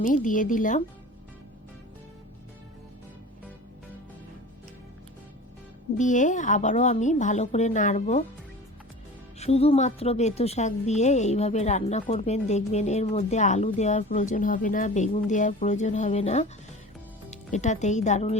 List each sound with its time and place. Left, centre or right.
0.1 s a woman's voice: left
6.0 s a woman's voice: left
9.4 s a woman's voice: centre